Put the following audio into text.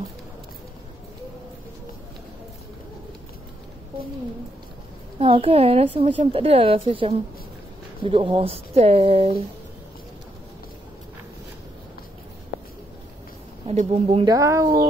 Ha kan, rasa macam tak ada lah, rasa macam duduk hostel. Ada bumbung daun.